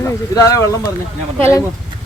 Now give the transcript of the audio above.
ഇതാരാ വെള്ളം പറഞ്ഞു?